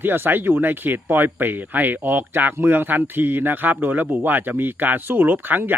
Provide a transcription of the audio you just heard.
ที่อาศัยอยู่ในเขตปอยเปตให้ออกจากเมืองทันทีนะครับ โดยระบุว่าจะมีการสู้รบครั้งใหญ่